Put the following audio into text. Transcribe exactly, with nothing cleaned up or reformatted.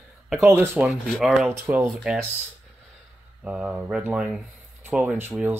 I call this one the R L twelve S, uh, Redline twelve inch wheels.